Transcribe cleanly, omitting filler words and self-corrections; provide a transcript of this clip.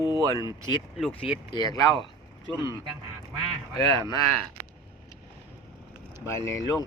อั่นศิษย์ลูกศิษย์เอกเราซุ่ม ต่างหากมา เออมา บัดนี้ลง